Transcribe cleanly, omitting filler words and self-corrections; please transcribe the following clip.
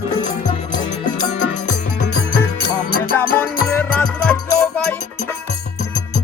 যেমন রাজরাজ্য পাই।